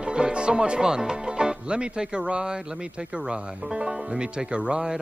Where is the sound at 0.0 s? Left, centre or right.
Centre.